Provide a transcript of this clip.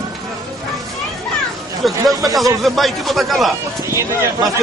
Δεν κλέβουμε καθόλου, δεν πάει τίποτα καλά. Μας.